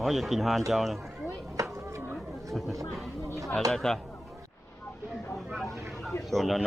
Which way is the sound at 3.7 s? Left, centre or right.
Centre.